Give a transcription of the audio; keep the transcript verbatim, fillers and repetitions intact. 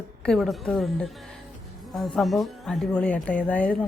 ഒക്കെ ഇവിടുത്തതുണ്ട്. സംഭവം അടിപൊളിയാട്ടോ. ഏതായാലും.